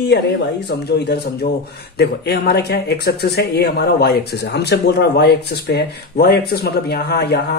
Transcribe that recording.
अरे भाई समझो, इधर समझो। देखो ये हमारा क्या है, एक्स एक्सिस है, ये हमारा वाई एक्सिस है। हमसे बोल रहा है वाई एक्सिस पे है, वाई एक्सिस मतलब यहाँ यहाँ।